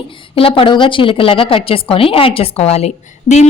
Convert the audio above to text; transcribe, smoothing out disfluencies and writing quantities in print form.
ఇలా పొడవుగా చీలికలాగా కట్ చేసుకొని యాడ్ చేసుకోవాలి. దీనిలో